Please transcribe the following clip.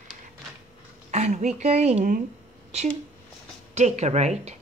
And we're going to decorate.